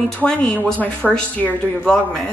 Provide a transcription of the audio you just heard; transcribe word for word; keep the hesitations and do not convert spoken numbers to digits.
twenty twenty was my first year doing Vlogmas.